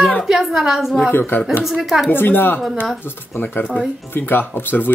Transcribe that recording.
Karpia znalazłam. Jakiego karpia? Wezmę sobie karpia, Mufina! Zostaw pana karpia. Oj. Mufinka, obserwuję.